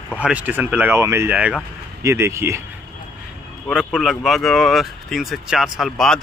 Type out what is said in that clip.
हर station पे लगा हुआ मिल जाएगा। ये देखिए गोरखपुर लगभग 3 से 4 साल बाद।